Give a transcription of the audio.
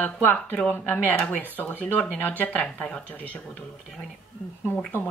4, a me era questo così l'ordine, oggi è 30 e oggi ho ricevuto l'ordine, quindi molto molto.